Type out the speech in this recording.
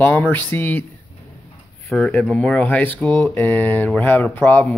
Bomber seat at Memorial High School, and we're having a problem.